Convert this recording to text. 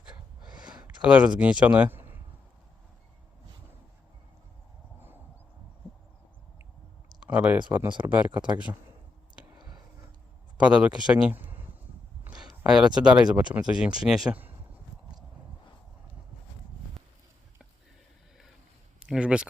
Szkoda, że zgnieciony. Ale jest ładne sreberko, także wpada do kieszeni. A ja lecę dalej, zobaczymy, co dzień przyniesie. Już bez